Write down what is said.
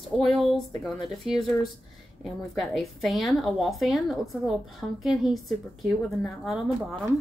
Oils that go in the diffusers. And we've got a fan, a wall fan that looks like a little pumpkin. He's super cute with a nightlight on the bottom.